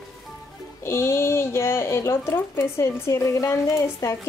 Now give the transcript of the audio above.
Y ya el otro, que es el cierre grande, está aquí.